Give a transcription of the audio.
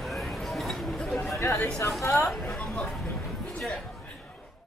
いかがでしょうか。